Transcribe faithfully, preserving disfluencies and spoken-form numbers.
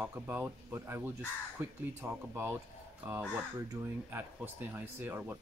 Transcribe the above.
About, but I will just quickly talk about uh, what we're doing at Hoste Haise or what.